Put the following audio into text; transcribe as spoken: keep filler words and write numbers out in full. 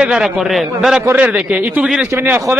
Dar a correr, dar a correr de qué? Y tú tienes que venir a joder.